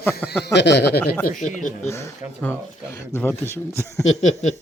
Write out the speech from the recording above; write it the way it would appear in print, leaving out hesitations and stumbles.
Das sind verschiedene, ne? Ganz, ganz Dwa tysiące.